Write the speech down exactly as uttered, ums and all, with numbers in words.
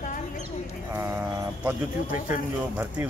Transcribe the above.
Positive patient जो भर्ती।